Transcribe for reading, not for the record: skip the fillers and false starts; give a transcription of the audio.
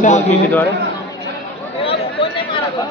गोल के द्वारा।